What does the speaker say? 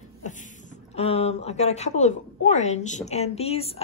I've got a couple of orange, and these